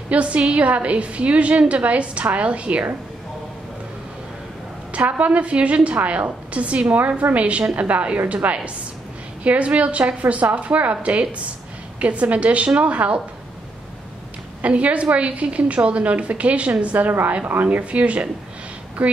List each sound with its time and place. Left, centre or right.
0.1 s a woman's voice: right
4.9 s a woman's voice: right
14.6 s a woman's voice: right